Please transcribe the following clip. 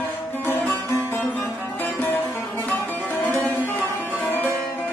(no speech)